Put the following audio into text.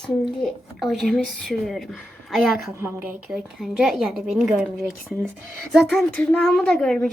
Şimdi ojemi sürüyorum. Ayağa kalkmam gerekiyor ilk önce. Yani beni görmeyeceksiniz. Zaten tırnağımı da görmeyeceksiniz.